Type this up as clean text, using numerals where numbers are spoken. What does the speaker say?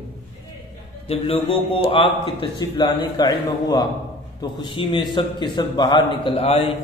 जब लोगों को आपके तशरीफ़ लाने का इल्म हुआ तो खुशी में सब के सब बाहर निकल आए।